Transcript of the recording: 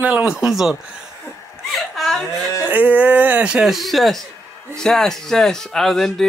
মতন জোর। এ শেষ শেষ শেষ শেষ আর্জেন্টিনা।